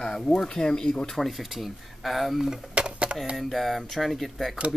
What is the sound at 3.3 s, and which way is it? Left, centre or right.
Speech, centre.